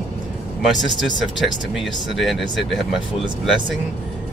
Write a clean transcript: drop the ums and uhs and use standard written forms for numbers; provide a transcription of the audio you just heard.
My sisters have texted me yesterday and they said they have my fullest blessing.